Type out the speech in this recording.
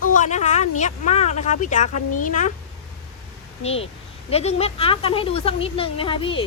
ตัวนะคะ เนี้ยบมากนะคะ พี่จ๋าคันนี้นะ นี่ เดี๋ยวดึงเม็ดอาร์คกันให้ดูสักนิดนึงนะคะพี่